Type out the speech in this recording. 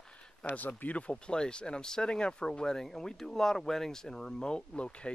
It's a beautiful place, and I'm setting up for a wedding, and we do a lot of weddings in remote locations.